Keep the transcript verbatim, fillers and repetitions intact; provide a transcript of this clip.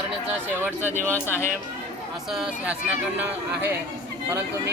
शेवटचा दिवस आहे असं शासनाकडनं आहे, परंतु मी.